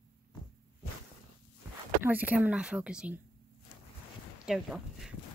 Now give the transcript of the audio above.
Why's the camera not focusing? There we go.